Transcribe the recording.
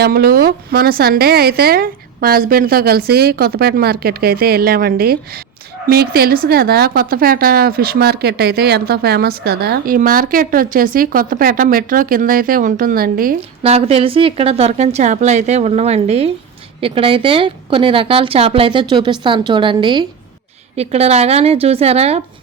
అమ్ములు. మన సండే అయితే మా హస్బెండ్తో కలిసి కొత్తపేట మార్కెట్కి అయితే వెళ్ళామండి. మీకు తెలుసు కదా, కొత్తపేట ఫిష్ మార్కెట్ అయితే ఎంతో ఫేమస్ కదా. ఈ మార్కెట్ వచ్చేసి కొత్తపేట మెట్రో కింద అయితే ఉంటుందండి. నాకు తెలిసి ఇక్కడ దొరకని చేపలు అయితే ఉండవండి. ఇక్కడైతే కొన్ని రకాల చేపలు అయితే చూపిస్తాను చూడండి. ఇక్కడ రాగానే చూసారా?